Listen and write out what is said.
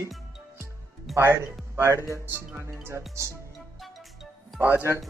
বাইরে বাইরে যাচ্ছি, মানে যাচ্ছি বাজার।